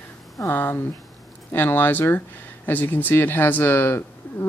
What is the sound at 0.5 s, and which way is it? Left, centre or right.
Speech, left.